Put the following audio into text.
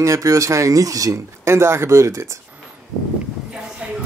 Heb je waarschijnlijk niet gezien. En daar gebeurde dit.